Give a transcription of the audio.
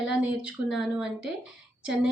ఎలా నేర్చుకున్నాను అంటే చెన్నై.